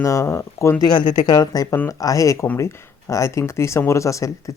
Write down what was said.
कोणती घालते ते कळत नाही, पण आहे एक कोंबडी. I think ती समोरच असेल. ती.